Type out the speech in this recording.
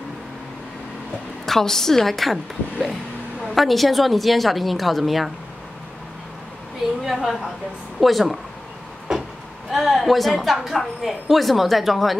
考试还看谱嘞？啊，你先说你今天小提琴考怎么样？比音乐会好就是。为什么？为什么？在状况内。为什么在状况？